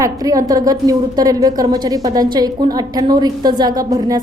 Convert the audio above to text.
Factory अंतर्गत निवृत्त railway कर्मचारी पदांच्या एकूण 98 रिक्त जागा भरण्यास.